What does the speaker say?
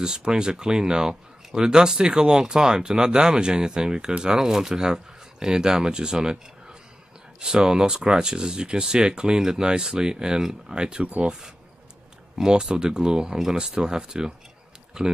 The springs are clean now, but it does take a long time to not damage anything because I don't want to have any damages on it. So no scratches. As you can see, I cleaned it nicely and I took off most of the glue. I'm gonna still have to clean.